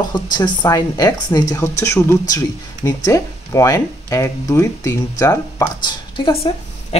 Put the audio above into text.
হচ্ছে sine x, নিচে হচ্ছে শুধু 3, নিচে 0.12345, ঠিক আছে।